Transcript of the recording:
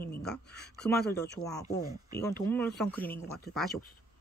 그 맛을 더 좋아하고 이건 동물성 크림인 것 같아. 맛이 없어.